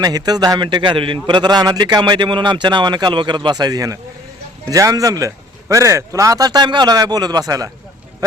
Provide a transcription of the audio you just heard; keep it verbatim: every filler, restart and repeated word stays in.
नाही, इथंच दहा मिनिटं घालवली आणि परत रानातली काम आहे ते म्हणून आमच्या नावानं कालवा करत बसायचं. ह्यानं जाम जमलं. बरं, तुला आताच टाइम गावला काय बोलत बसायला?